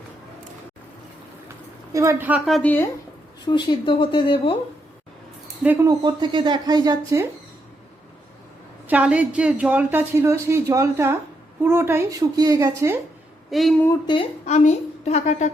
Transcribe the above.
এবার ঢাকা দিয়ে সুসিদ্ধ হতে দেব। দেখুন, ওপর থেকে দেখাই যাচ্ছে চালের যে জলটা ছিল সেই জলটা পুরোটাই শুকিয়ে গেছে। এই মুহূর্তে আমি ঢাকাটা